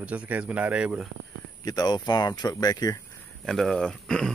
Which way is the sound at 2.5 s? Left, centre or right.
Left.